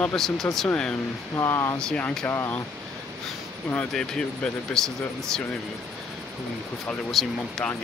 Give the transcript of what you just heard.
Una presentazione, ma sì, anche una delle più belle presentazioni, comunque farle così in montagna.